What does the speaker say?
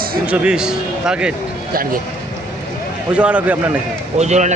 320 target. Target. ওই জোড়াটা কি আপনার নাকি? ওই জোড়াটা।